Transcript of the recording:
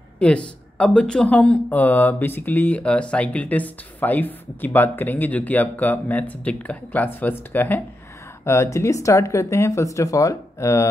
Yes, अब बच्चों हम basically cycle test 5 की बात करेंगे जो कि आपका मैथ सब्जेक्ट का है, क्लास फर्स्ट का है। चलिए स्टार्ट करते हैं। First of all